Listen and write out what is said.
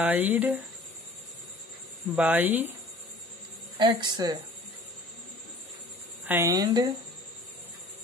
By x and.